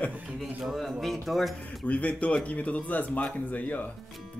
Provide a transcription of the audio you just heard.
Inventor. O inventor aqui inventou todas as máquinas aí, ó.